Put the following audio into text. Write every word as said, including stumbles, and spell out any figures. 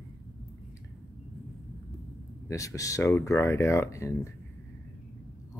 This was so dried out and